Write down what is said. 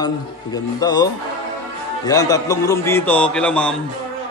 Ganda oh. Yan, tatlong room dito kila ma'am.